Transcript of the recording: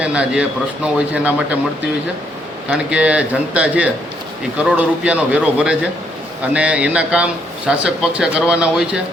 એના જે પ્રશ્નો હોય છે એના માટે મળતી હોય છે, કારણ કે જનતા છે એ કરોડો રૂપિયાનો વેરો ભરે છે અને એના કામ શાસક પક્ષે કરવાના હોય છે.